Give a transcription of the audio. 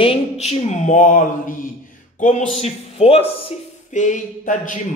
Mole, como se fosse feita de